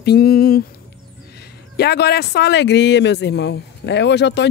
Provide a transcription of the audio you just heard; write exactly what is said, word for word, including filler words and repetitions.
Pim. E agora é só alegria, meus irmãos, né? Hoje eu tô